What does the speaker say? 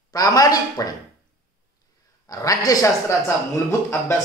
प्रामाणिकपणे राज्यशास्त्राचा मूलभूत अभ्यास.